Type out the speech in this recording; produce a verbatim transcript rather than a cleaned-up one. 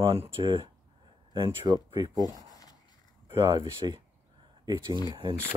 Want to interrupt people privacy eating inside.